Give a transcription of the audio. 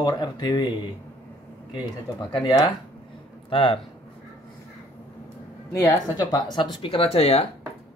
Power RDW. Oke, saya cobakan ya. Bentar. Ini ya, saya coba satu speaker aja ya.